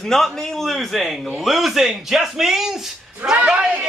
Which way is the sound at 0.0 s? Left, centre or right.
Centre.